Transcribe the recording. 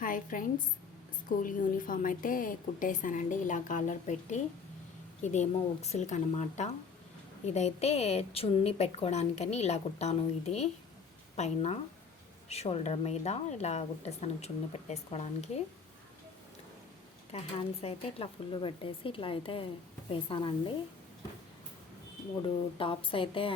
Hi friends, school uniform అయితే కుట్టేశానండి. ఇలా caller పెట్టి, ఇదేమో ఉక్సులకి అనమాట. ఇదైతే చున్నీ పెట్టుకోవడానికని ఇలా కుట్టాను. ఇది పైన షోల్డర్ మీద ఇలా కుట్టేస్తాను చున్నీ పెట్టేసుకోవడానికి. హ్యాండ్స్ అయితే ఇట్లా ఫుల్ పెట్టేసి ఇట్లా అయితే వేసానండి. 3 టాప్స్ అయితే.